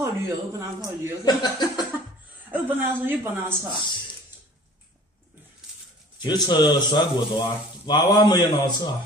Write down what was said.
考虑，我不能考虑，又不能说又不能吃了。就吃涮锅的话，娃娃们也能吃啊。